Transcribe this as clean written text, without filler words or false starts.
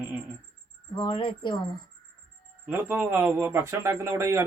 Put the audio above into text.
ഫോണിലെത്തി പോന്നു. നിങ്ങളിപ്പോ ഭക്ഷണം ഉണ്ടാക്കുന്ന ഇവിടെ ഈ